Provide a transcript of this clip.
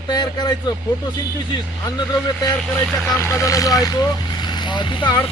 तयार करायचं, फोटोसिंथेसिस, अन्नद्रव्य तयार करायच्या कामकाजाला जो आहे तो तिथं.